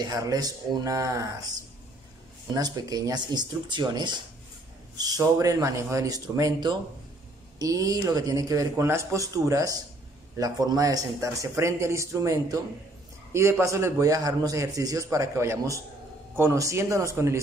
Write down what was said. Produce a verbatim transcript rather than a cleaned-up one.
Dejarles unas, unas pequeñas instrucciones sobre el manejo del instrumento y lo que tiene que ver con las posturas, la forma de sentarse frente al instrumento, y de paso les voy a dejar unos ejercicios para que vayamos conociéndonos con el